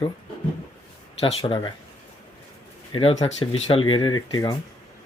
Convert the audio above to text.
400 টাকায়। এটাও থাকছে বিশাল ঘেরের একটি গাউন।